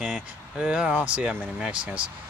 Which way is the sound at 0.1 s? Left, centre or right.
Centre.